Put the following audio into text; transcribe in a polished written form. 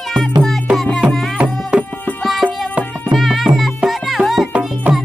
बावे उनका लसर हो।